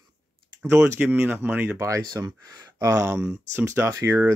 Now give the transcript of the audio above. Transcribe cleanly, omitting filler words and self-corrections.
The Lord's given me enough money to buy some stuff here.